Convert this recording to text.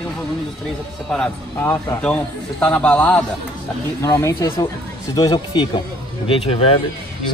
Tem o volume dos três aqui separado. Ah, tá. Então, você tá na balada, aqui, normalmente esses dois é o que ficam. O gate reverb e o